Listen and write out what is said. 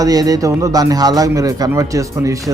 ఏదైతే ఉందో దాన్ని హాల్ లాగా మీరు కన్వర్ట్ చేసుకుని యూస్.